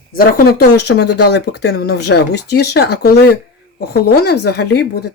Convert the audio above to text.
За рахунок того, що ми додали пектин, воно вже густіше, а коли охолоне, взагалі буде.